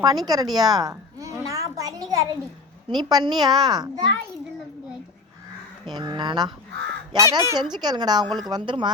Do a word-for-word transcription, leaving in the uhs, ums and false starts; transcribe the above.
பனிக்கரடியா? நான் பண்ணி கரடி. நீ பண்ணியா? இதுல இப்படி வைக்க. என்னடா, யாராவது செஞ்சு கேளுங்கடா, உங்களுக்கு வந்துருமா?